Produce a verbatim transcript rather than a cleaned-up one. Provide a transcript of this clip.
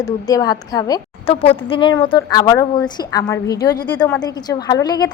দুধ দিয়ে ভাত খাবে। তো প্রতিদিনের মতন আবারও বলছি, আমার ভিডিও যদি তোমাদের কিছু ভালো লেগে